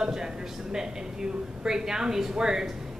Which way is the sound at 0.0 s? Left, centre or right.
Centre.